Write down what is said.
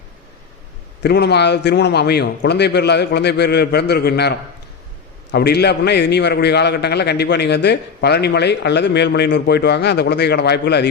திருமணம் அமையும். குழந்தை பேர் இல்லாத குழந்தை பேர் பிறந்திருக்கும் இந்நேரம். அப்படி இல்லை அப்படின்னா இது நீ வரக்கூடிய காலகட்டங்களில் கண்டிப்பாக நீங்கள் வந்து பழனிமலை அல்லது மேல்மலையனூர் போயிட்டு வாங்க. அந்த குழந்தைக்கான வாய்ப்புகள் அதிகம்.